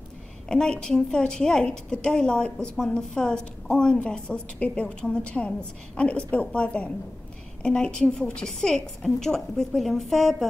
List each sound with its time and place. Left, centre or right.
0.5 s a woman's voice: centre